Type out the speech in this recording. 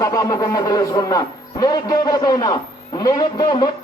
సభాముఖంగా తెలుసుకున్న నిరుద్యోగులపైన నిరుద్యోగ.